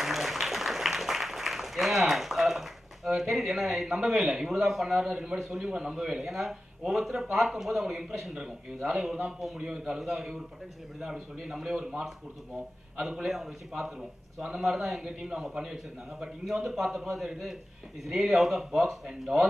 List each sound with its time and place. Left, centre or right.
0.0 s a sound: centre
3.1 s speech: centre
5.1 s speech: centre
6.2 s speech: centre
9.6 s speech: centre
12.9 s speech: centre